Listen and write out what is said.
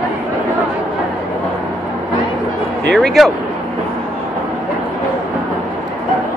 Here we go.